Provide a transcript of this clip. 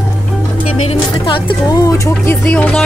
Kemerimizi taktık. Oo, çok gizli yollar.